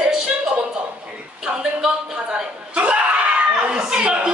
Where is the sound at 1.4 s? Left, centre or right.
Centre.